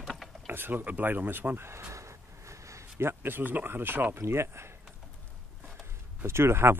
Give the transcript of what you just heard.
Let's have a look at the blade on this one. Yeah, this one's not had a sharpen yet. It's due to have